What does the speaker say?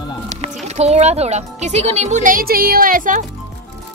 थोड़ा थोड़ा, किसी को नींबू नहीं चाहिए हो ऐसा।